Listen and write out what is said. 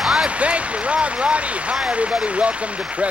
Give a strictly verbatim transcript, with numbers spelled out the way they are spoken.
I thank you, Rob Roddy. Hi, everybody. Welcome to Press.